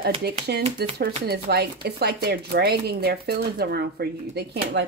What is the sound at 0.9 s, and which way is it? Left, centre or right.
Speech, right.